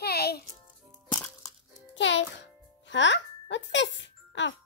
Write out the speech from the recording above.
Okay. Okay. Huh? What's this? Oh.